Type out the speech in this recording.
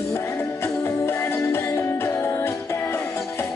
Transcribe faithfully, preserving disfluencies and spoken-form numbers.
Tuan-tuan menggoda.